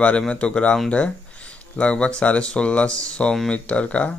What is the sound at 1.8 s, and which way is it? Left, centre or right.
Speech, centre.